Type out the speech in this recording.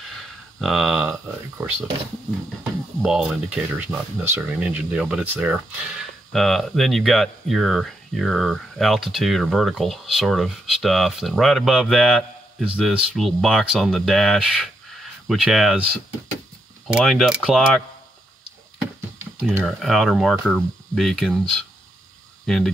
Of course, the ball indicator is not necessarily an engine deal, but it's there. Then you've got your altitude or vertical sort of stuff. Then right above that is this little box on the dash, which has a lined up clock, your outer marker beacons,